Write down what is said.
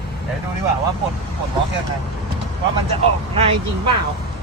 เดี๋ยวดูดีกว่าว่าปลดล็อกยังไง ว่ามันจะออกง่ายจริงเปล่า